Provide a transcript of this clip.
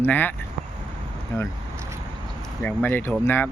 นะฮะ นู่น ยังไม่ได้ถมนะครับ